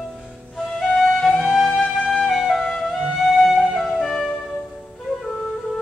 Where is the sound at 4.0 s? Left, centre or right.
Centre.